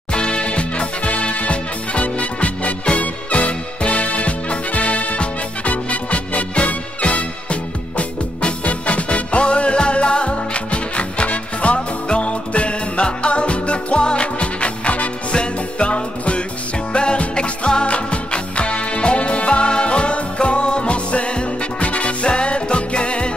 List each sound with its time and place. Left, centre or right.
0.1 s music: left